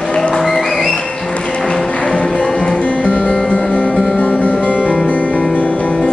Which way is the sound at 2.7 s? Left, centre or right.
Left.